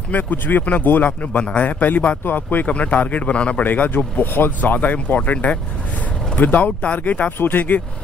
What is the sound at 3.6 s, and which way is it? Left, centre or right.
A man's voice, left.